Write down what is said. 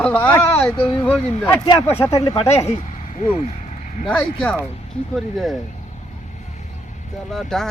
ভাই তুমি ভগিন না। আর টাকা পয়সা থাকলে পাঠাই আহি। ওই নাই খাও কি করি রে চালা।